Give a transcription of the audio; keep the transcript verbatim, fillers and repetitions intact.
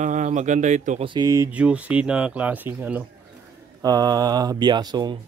Uh, maganda ito kasi juicy na klaseng ano, uh, biyasong.